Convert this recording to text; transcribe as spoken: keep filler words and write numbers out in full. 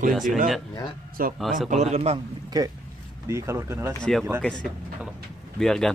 Aslinya. Ya. Sok, Mang, Masuk, keluarkan, Mang. Oke. Dikaluarkeun heula. Siap, oke, sip. Biar.